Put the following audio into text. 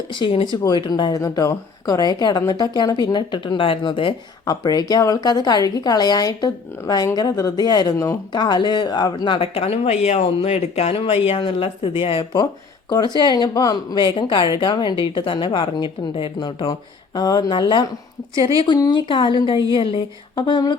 ക്ഷീണിച്ച് പോയിട്ടുണ്ടായിരുന്നു കേട്ടോ. കുറേ കിടന്നിട്ടൊക്കെയാണ് പിന്നെ ഇട്ടിട്ടുണ്ടായിരുന്നത്. അപ്പോഴേക്കും അവൾക്കത് കഴുകി കളയാനായിട്ട് ഭയങ്കര ധൃതിയായിരുന്നു. കാല് നടക്കാനും വയ്യ, ഒന്നും എടുക്കാനും വയ്യ എന്നുള്ള സ്ഥിതിയായപ്പോൾ കുറച്ച് കഴിഞ്ഞപ്പോൾ വേഗം കഴുകാൻ വേണ്ടിയിട്ട് തന്നെ പറഞ്ഞിട്ടുണ്ടായിരുന്നു കേട്ടോ. നല്ല ചെറിയ കുഞ്ഞി കാലും കയ്യല്ലേ, അപ്പോൾ നമ്മൾ.